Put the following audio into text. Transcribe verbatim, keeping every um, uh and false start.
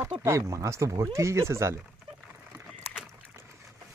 এই মাছ তো ভর্তি হয়ে গেছে জালে।